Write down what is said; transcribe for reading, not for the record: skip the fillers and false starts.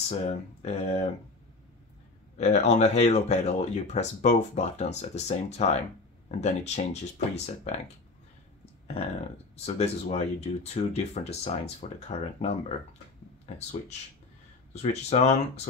On the Halo pedal, you press both buttons at the same time, and then it changes preset bank. So this is why you do two different designs for the current number switch. So switch is on. So